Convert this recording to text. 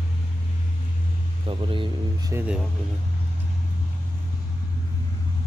Tabure gibi bir şey de yok burada.